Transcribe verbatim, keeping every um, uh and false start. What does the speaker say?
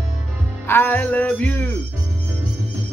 I love you.